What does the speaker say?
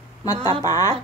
Matapat.